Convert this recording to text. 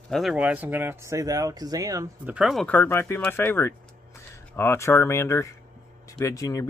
Otherwise, I'm going to have to say the Alakazam. The promo card might be my favorite. Aw, Charmander. Too bad Junior.